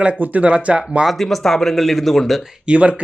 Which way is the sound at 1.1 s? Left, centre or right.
Centre.